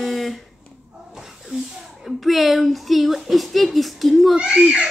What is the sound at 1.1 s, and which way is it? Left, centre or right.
Snake, centre.